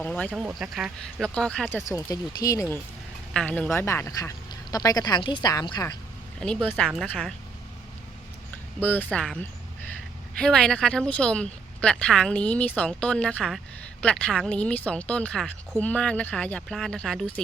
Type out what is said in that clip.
200 ทั้งหมดนะคะ แล้วก็ค่าจัดส่งจะอยู่ที่100 บาทนะคะ ต่อไปกระถางที่ 3 ค่ะ อันนี้เบอร์ 3 นะคะ เบอร์ 3 ให้ไวนะคะท่านผู้ชม กระถางนี้มี 2 ต้นนะคะ กระถางนี้มี 2 ต้นค่ะ คุ้มมากนะคะ อย่าพลาดนะคะ ดูสี